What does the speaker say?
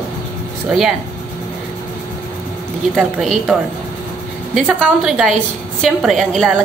So, ayan. Digital creator. Then sa country guys, siyempre, ang ilalagay